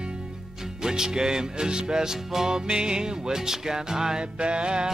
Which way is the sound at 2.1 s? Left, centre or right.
Centre.